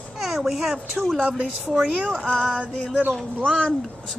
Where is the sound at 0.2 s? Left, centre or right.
Centre.